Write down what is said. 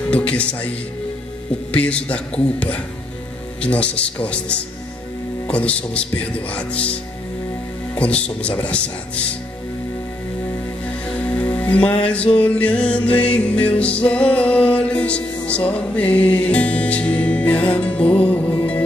Do que sair o peso da culpa de nossas costas quando somos perdoados, quando somos abraçados. Mas olhando em meus olhos, somente me amou.